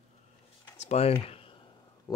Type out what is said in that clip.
It's by